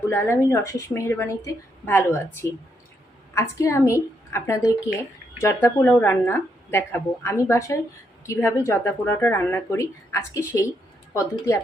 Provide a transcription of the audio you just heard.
আলামিনের অশেষ মেহেরবানিতে ভালো আছি। আজকে আমি আপনাদেরকে জর্দা পোলাও রান্না দেখাবো। আমি বাসায় কিভাবে জর্দা পোলাওটা রান্না করি আজকে সেই পদ্ধতি।